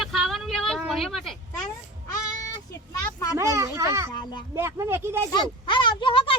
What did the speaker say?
ખાવાનું લેવાનું ભણ્યા માટે. તારે આ કેટલા માર ભાઈ પૈસા આલ્યા. બેગમાં મેકી દેજો. હા, આવજો હો.